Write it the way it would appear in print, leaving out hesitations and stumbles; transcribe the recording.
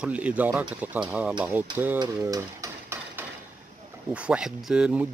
الإدارة كتلقاها à la hauteur، وفي واحد المدة.